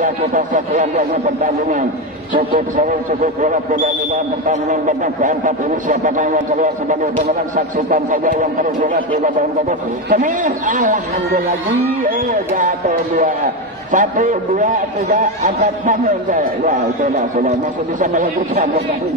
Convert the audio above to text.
Kita saksikan pertandingan cukup seru, cukup kuat di dalam pertandingan babak keempat ini. Siapakah yang keluar sebagai pemenang? Saksikan saja yang terus jelas di babak satu. Kemis, alhamdulillah lagi, jatuh dua, 1, 2, 3, 4, bangun ya, itulah sudah masih bisa melanjutkan.